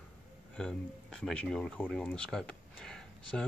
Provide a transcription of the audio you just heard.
information you're recording on the scope. So